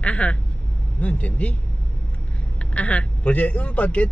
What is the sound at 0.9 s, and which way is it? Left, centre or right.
Speech, left.